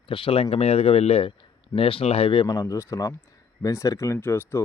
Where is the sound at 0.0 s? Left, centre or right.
Left.